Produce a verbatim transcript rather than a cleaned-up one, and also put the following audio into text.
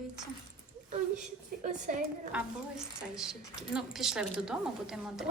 А мені ще цей оцей нравиться. Або ось цей ще такий. Ну, пішли додому, будемо.